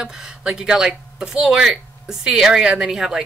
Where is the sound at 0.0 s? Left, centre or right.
Centre.